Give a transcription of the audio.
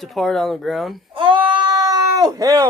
Apart on the ground. Oh, hell!